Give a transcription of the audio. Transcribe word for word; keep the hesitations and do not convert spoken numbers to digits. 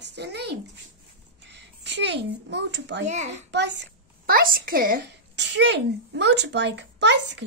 The name. Train, motorbike, Yeah. bicycle. Bicycle. Train, motorbike, bicycle.